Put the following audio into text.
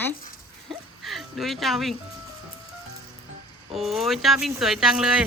ดูไอ้เจ้าวิ่ง โอ้ยเจ้าวิ่งสวยจังเลย